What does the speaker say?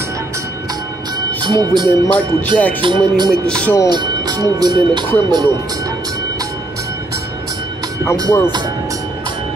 Smoother than Michael Jackson when he make a song, smoother than a criminal. I'm worth.